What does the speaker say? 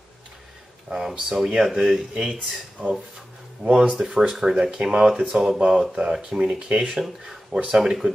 So yeah, the Eight of Wands, the first card that came out, it's all about communication, or somebody could